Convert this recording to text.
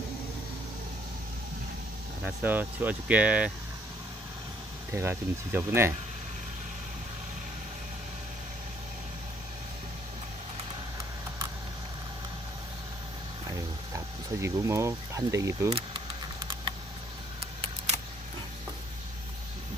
알았어, 치워줄게. 대가 좀 지저분해. 아유, 다 부서지고 뭐 판대기도.